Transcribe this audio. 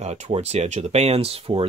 towards the edge of the bands for